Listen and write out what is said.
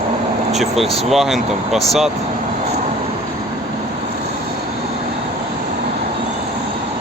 Чи Volkswagen, там Passat.